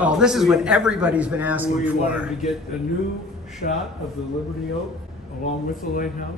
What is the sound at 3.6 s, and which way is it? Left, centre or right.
Speech, left.